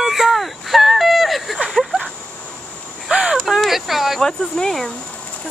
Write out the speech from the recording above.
What's up? This is my frog. What's his name?